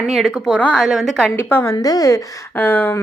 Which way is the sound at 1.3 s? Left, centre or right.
Left.